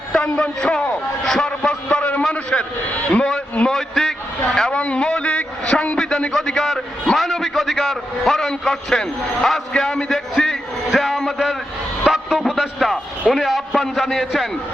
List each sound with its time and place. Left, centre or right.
0.1 s a man's voice: centre
1.2 s a sound: centre
1.9 s a man's voice: left
3.7 s a man's voice: centre
4.7 s a man's voice: left; by 11.5 s centre
12.0 s a sound: centre
12.5 s a man's voice: centre